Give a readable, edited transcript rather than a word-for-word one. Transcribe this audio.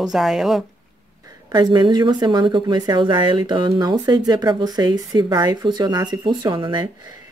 Usar ela. Faz menos de uma semana que eu comecei a usar ela, então eu não sei dizer pra vocês se vai funcionar, se funciona, né?